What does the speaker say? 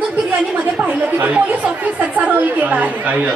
बिर्याणीमध्ये पाहिलं की तू पोलीस ऑफिसरचा रोल केला आहे. काही.